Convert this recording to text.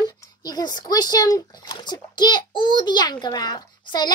You can squish them to get all the anger out. So